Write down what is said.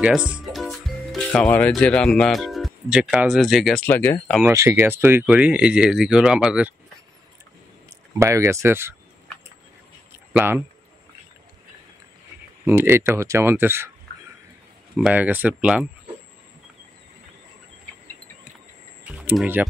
Gas খামারে যে রান্নার যে কাজে যে গ্যাস লাগে আমরা সেই গ্যাস তৈরি করি। এই যে এদিকে হলো আমাদের বায়োগ্যাসের প্ল্যান, এইটা হচ্ছে আমাদের বায়োগ্যাসের প্ল্যান। এই যে।